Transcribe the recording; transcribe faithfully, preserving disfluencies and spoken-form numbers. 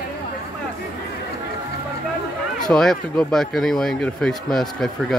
So I have to go back anyway and get a face mask. I forgot.